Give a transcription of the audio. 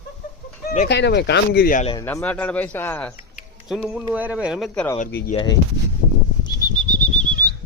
દેખાય ને ભાઈ, કામગીરી હાલે. નામે અટાણે પૈસા સુનું મુન્નું અરે ભાઈ રમત કરવા વર્ગી ગયા છે.